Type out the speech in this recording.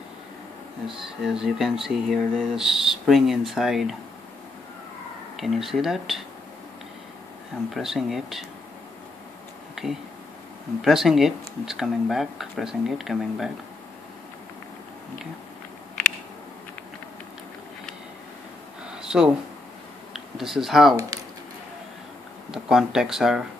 As you can see here, there is a spring inside. Can you see that? I'm pressing it. Okay, I'm pressing it, it's coming back, pressing it, coming back. Okay, so this is how the contacts are.